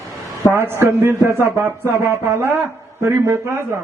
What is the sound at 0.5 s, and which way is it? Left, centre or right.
A man's voice, right.